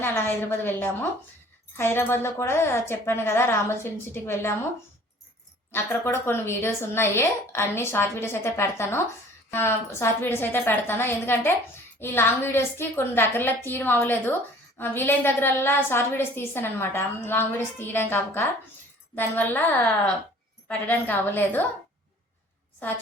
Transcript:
అలా హైదరాబాద్ వెళ్ళాము. హైదరాబాద్లో కూడా చెప్పాను కదా, రామోజీ ఫిల్మ్ సిటీకి వెళ్ళాము. అక్కడ కూడా కొన్ని వీడియోస్ ఉన్నాయి. అన్ని షార్ట్ వీడియోస్ అయితే పెడతాను, షార్ట్ వీడియోస్ అయితే పెడతాను. ఎందుకంటే ఈ లాంగ్ వీడియోస్కి కొన్ని దగ్గరలో తీయడం అవ్వలేదు. వీలైన దగ్గరల్లా షార్ట్ వీడియోస్ తీస్తాను అనమాట. లాంగ్ వీడియోస్ తీయడానికి అవ్వక దానివల్ల పెట్టడానికి అవ్వలేదు. షార్ట్.